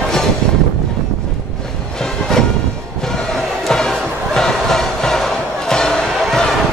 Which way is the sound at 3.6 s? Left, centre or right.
Centre.